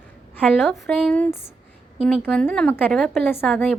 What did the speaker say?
Hello friends, இன்றைக்கி வந்து நம்ம கருவேப்பிலை சாதம்.